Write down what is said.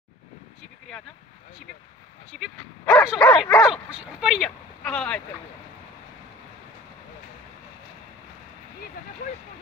Чипик рядом. Чипик, Чипик. Пошел, пошел, пошел, в барьер. А, это. Лиза, заходишь?